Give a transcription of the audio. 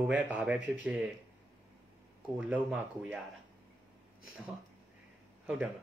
ပဲဘာပဲဖြစ်ဖြစ်ကိုလုံးမကိုရတာနော်ဟုတ်တယ်မလား။